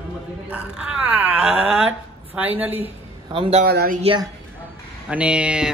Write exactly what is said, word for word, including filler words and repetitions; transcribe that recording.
Finally Ahmedabad આવી ગયા અને.